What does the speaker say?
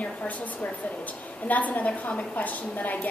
Your parcel square footage. And that's another common question that I get.